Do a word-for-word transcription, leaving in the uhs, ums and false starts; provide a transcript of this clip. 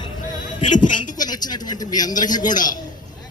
పిలుపుని అందుకొని వచ్చినటువంటి మీ అందరికీ కూడా.